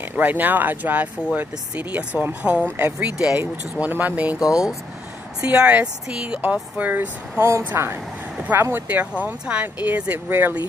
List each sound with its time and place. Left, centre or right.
0.1 s speech: right
3.9 s speech: right
4.4 s speech: centre; by 7.4 s right
7.4 s a woman's voice: right
8.7 s speech: right